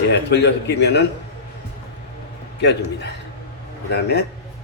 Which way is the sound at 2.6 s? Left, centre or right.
Left.